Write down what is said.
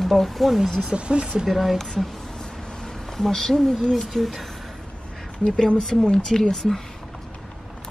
Балкон, и здесь пыль собирается. Машины ездят. Мне прямо самой интересно.